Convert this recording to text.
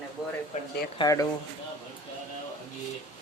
બોરે પણ દેખાડું.